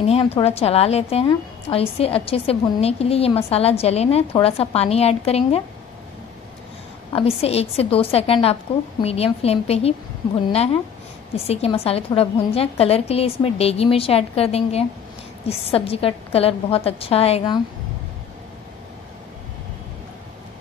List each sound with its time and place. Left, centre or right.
0.0 s a woman's voice: left
7.1 s a woman's voice: left